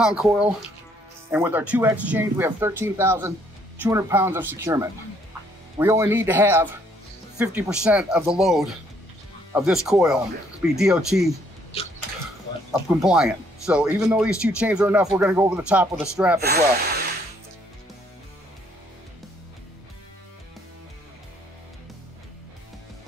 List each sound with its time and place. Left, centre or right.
0.0 s speech: centre
13.0 s speech: centre
16.4 s speech: right